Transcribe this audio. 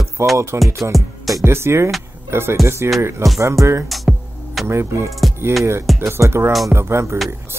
Fall 2020. Like this year? That's like this year, November, or maybe, yeah, that's like around November.